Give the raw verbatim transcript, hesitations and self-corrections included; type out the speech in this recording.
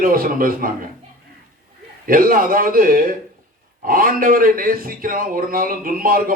வசனம் பேசினாங்க எல்லாம். அதாவது ஆண்டவரை நேசிக்கிறவன் ஒரு நாளும் துன்மார்க்கம்.